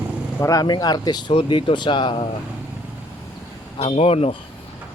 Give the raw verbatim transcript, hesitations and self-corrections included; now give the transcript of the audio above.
Maraming artist ho dito sa Angono.